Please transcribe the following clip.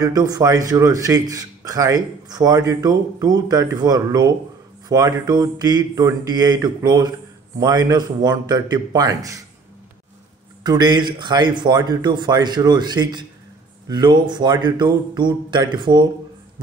42,506 high, 42,234 low, 42,328 closed, minus 130 points. Today's high 42,506, low 42,234.